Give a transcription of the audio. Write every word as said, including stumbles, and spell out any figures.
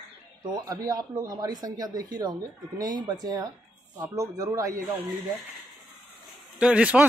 तो अभी आप लोग हमारी संख्या देख ही रहे होंगे, इतने ही बचे हैं। तो आप लोग ज़रूर आइएगा, उम्मीद है। तो रिस्पॉन्स।